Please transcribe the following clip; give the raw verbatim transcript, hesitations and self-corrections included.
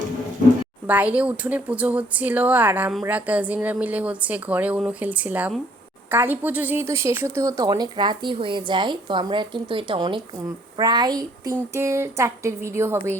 বাইরে উঠোনে পুজো হচ্ছিল আর আমরা কাজিনরা মিলে হচ্ছে ঘরে উনো খেলছিলাম। কালী পুজো যেহেতু শেষ হতে হতে অনেক রাতই হয়ে যায়, তো আমরা কিন্তু এটা অনেক প্রায় তিনটে চারটের ভিডিও হবে।